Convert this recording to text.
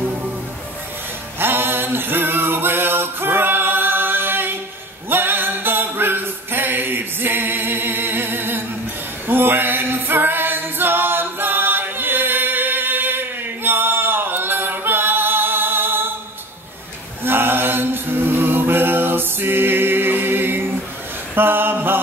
And who will cry when the roof caves in? When friends are lying all around? And who will sing the